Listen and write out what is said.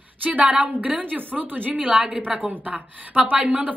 Te dará um grande fruto de milagre para contar. Papai manda.